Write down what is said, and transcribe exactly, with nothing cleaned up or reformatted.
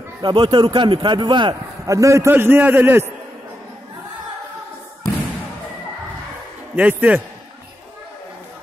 Работай руками, пробивай. Одно и то же не надо лезть. Лезьте.